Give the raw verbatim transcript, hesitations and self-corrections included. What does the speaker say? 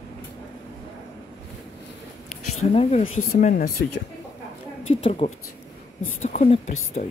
Što je najgore što se meni ne sviđa? Ti trgovci, oni su tako nepristojni.